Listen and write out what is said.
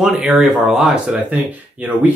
One area of our lives that I think, we